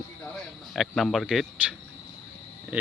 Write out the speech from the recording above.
1 number gate.